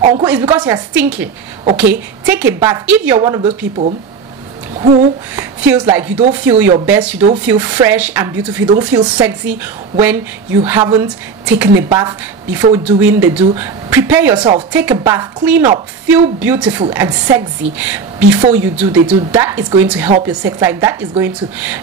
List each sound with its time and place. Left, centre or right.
0.0 s a woman's voice: centre
5.3 s a woman's voice: centre